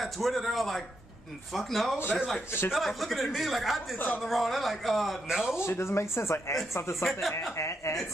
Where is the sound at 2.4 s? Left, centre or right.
Left.